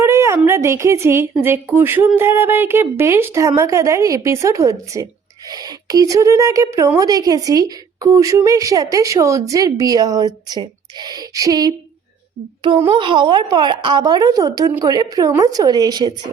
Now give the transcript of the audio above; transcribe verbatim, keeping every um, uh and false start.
আমরা দেখেছি যে কুসুম ধারাবাহিকে বেশ ধামাকাদার এপিসোড হচ্ছে। কিছুদিন আগে প্রোমো দেখেছি কুসুমের সাথে সৌর্যের বিয়ে হচ্ছে। সেই প্রোমো হওয়ার পর আবারও নতুন করে প্রোমো চলে এসেছে।